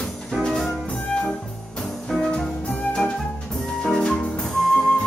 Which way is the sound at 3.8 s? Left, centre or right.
Centre.